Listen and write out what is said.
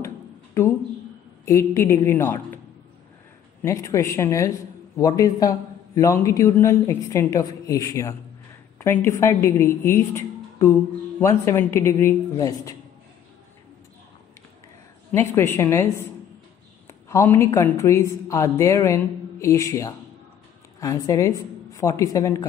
To 80 degree north. Next question is, what is the longitudinal extent of Asia? 25 degree east to 170 degree west. Next question is, how many countries are there in Asia? Answer is 47.